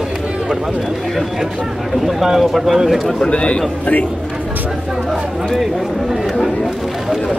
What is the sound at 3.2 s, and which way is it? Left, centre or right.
Speech, left.